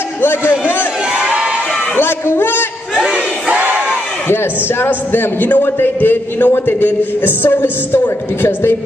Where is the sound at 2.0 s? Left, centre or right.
Left.